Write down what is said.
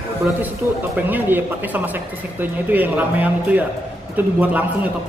Berarti situ topengnya dia pakai sama sekte-sektenya itu ya, yang ramean itu ya. Itu dibuat langsung ya.